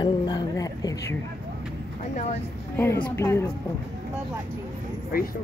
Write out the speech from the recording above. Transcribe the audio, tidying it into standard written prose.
I love that picture. I know. That is beautiful. Love like Jesus. Are you still?